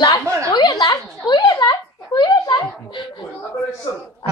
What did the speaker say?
来，不愿来，不愿来，不愿来。